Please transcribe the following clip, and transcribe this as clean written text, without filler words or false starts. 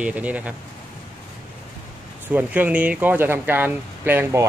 ตัวนี้นะครับ ส่วนเครื่องนี้ก็จะทำการแปลงบอร์ด